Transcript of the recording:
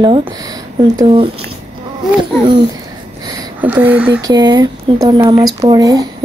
তো তো এদিকে তো নামাজ পড়ে।